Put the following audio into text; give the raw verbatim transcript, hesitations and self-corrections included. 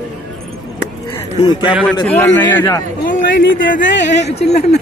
हम्म, क्या बोल रहे? चिल्लर नहीं है जा। ऑनलाइन ही दे दे, चिल्लर।